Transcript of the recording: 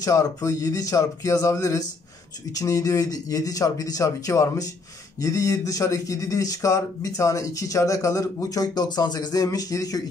Çarpı 7 çarpı 2 yazabiliriz. Şu içinde 7 ve 7 çarpı 7 çarpı 2 varmış. 7 7 dışarı 2 7 diye çıkar. Bir tane 2 içeride kalır. Bu kök 98 neymiş? 7 kök.